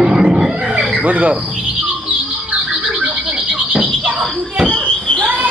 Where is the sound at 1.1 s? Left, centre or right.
Right.